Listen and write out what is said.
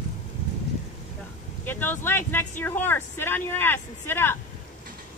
Get those legs next to your horse. Sit on your ass and sit up.